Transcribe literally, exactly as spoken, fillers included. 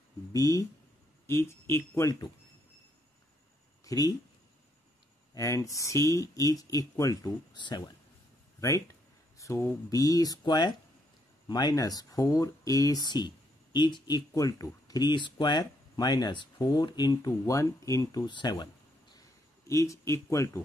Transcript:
B is equal to three and C is equal to seven, right? So B square minus four A C is equal to three square minus four into one into seven is equal to.